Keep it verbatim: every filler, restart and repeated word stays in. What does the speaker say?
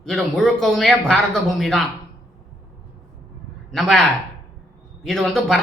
இது முழுக்கவுமே பாரத பூமி தான். நம்ம இது வந்து பரத.